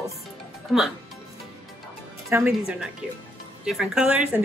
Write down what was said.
Come on. Tell me these are not cute. Different colors and